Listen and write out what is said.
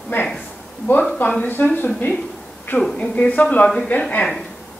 Max. Both conditions should be true in case of logical AND.